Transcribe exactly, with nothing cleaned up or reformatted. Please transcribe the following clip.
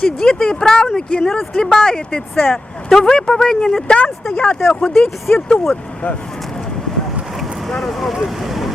Діти і правнуки, не розхлібаєте це. То ви повинні не там стояти, а ходити всі тут.